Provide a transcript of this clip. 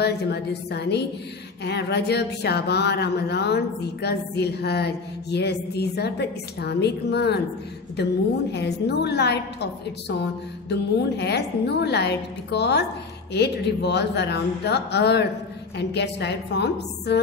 Jamadi Sani, and Rajab, Shaban, Ramadan, Zika, Zilhaj. Yes, these are the Islamic months. The moon has no light of its own. The moon has no light because it revolves around the earth and gets light from sun.